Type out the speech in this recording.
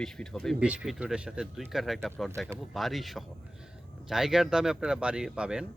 20 fit হবে। 20 fit রোডের সাথে 2 কাঠার একটা প্লট দেখাবো, বাড়ি সহ। জায়গার দামে আপনারা বাড়ি পাবেন।